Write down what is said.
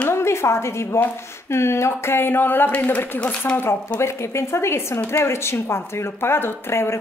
Non vi fate tipo, ok, no, non la prendo perché costano troppo, perché pensate che sono 3,50 euro, io l'ho pagato 3,49